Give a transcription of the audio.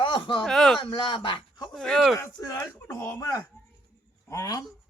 หอมป้อมละบ่ะ เขาใส่ตาเสือมันหอมอ่ะ หอม